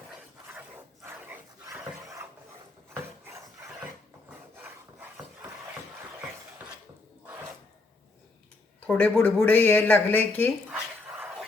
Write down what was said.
थोडे बुडबुडे यायला लागले की.